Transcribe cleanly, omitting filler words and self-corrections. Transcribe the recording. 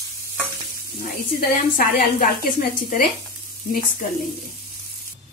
इसी तरह हम सारे आलू डाल के इसमें अच्छी तरह मिक्स कर लेंगे।